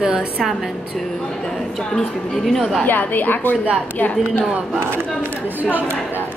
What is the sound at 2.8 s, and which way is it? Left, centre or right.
Speech, left.